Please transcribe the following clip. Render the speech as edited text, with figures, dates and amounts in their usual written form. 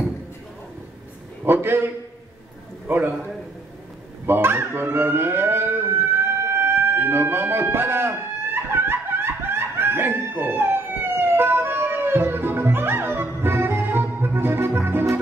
Ok. Hola. Vamos con Ramel. Y nos vamos para México.